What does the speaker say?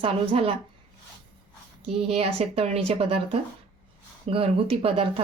चालू झाला की हे असे तळणीचे पदार्थ, घरगुती पदार्थ.